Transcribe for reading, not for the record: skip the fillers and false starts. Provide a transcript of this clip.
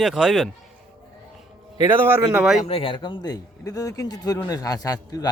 খাওয়াইবেন? এটা তো পারবেন না ভাই। আমরা এরকম দেই, এটা তো কিঞ্চিত পরিমাণে শাস্তি।